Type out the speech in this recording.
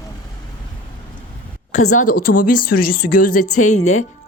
Kazada otomobil sürücüsü Gözde T ile